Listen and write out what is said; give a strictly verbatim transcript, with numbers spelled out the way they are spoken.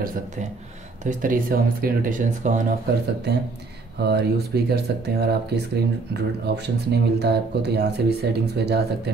कर सकते हैं। तो इस तरीके से home screen rotations को ऑन ऑफ कर सकते हैं और यूज़ भी कर सकते हैं। और आपके स्क्रीन ऑप्शंस नहीं मिलता है आपको तो यहाँ से भी सेटिंग्स पे जा सकते हैं।